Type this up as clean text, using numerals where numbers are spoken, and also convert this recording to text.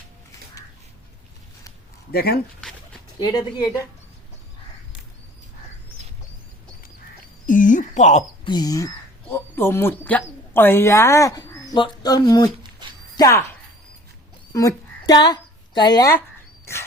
দেখেন, এটা কি এটা? ই পাপি, কত মুচা কয়া, কত মুচা মুচা কয়া।